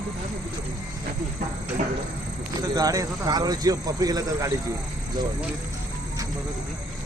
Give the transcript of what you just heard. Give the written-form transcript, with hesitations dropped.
गाडी येत. कारवालीची पप्पी गेला तर गाडीची जवळ.